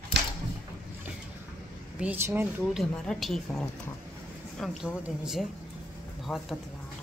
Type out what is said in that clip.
बीच में दूध हमारा ठीक आ रहा था, अब 2 दिन से बहुत पतला आ रहा।